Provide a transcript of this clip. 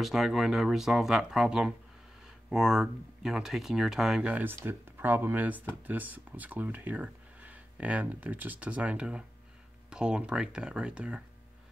It's not going to resolve that problem, or, you know, taking your time, guys. The problem is that this was glued here, and they're just designed to pull and break that right there.